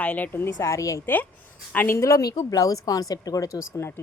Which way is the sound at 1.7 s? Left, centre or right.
Left.